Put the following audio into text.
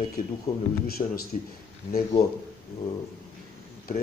Neke duhovne uzvišenosti, nego